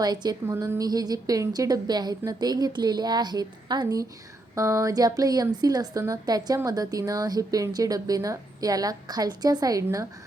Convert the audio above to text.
लावायचे आहेत म्हणून मी हे जे पेंटचे डबे आहेत ना ते घेतलेले आहेत. आणि जे आपलं एमसील असतं ना त्याच्या मदतीनं हे पेंटचे डबे ना याला खालच्या साईडनं.